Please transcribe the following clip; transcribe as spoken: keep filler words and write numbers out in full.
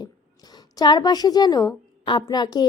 চারপাশে যেন আপনাকে।